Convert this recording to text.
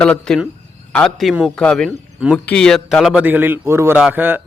மண்டலத்தின் அதிமுகவின் முக்கிய தளபதிகளில் ஒருவராக